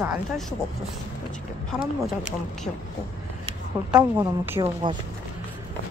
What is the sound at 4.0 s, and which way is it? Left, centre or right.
Speech, centre.